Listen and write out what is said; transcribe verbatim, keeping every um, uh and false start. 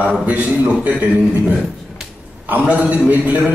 আরো বেশি লোককে ট্রেনিং দিবেন। আমরা যদি মিড লেভেল।